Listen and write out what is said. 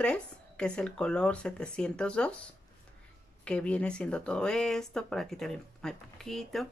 3, que es el color 702, que viene siendo todo esto. Por aquí también hay poquito.